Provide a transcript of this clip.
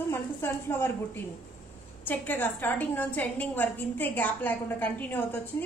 మనకు సన్ఫ్లవర్ బుట్టిని చక్కగా స్టార్టింగ్ నుంచి ఎండింగ్ వరకు ఇంతే గ్యాప్ లేకుండా కంటిన్యూ అవుతూ వచ్చింది.